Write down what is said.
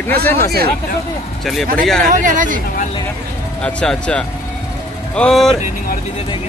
Fitness है ना सही? चलिए बढ़िया है। अच्छा अच्छा, और।